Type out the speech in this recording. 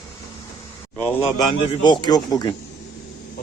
Vallahi bende bir bok yok bugün.